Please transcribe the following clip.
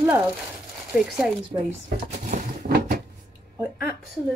Love big Sainsbury's. I absolutely.